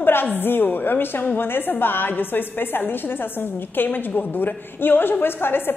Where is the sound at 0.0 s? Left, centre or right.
Left.